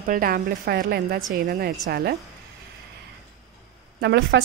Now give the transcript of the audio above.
coupled ആംപ്ലിഫയറിൽ എന്താ ചെയ്യുന്നതെന്ന് വെച്ചാൽ, നമ്മൾ ഫസ്റ്റ്